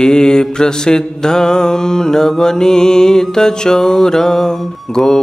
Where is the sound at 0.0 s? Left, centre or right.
Centre.